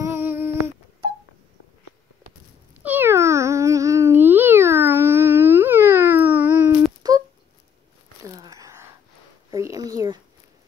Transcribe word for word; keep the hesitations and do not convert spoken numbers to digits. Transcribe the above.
Alright, I'm here.